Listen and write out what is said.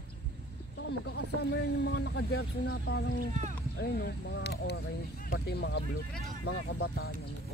Ito, magkakasama yan yung mga naka-jersey na parang, ayun o, mga orange, pati mga blue, mga kabataan yan.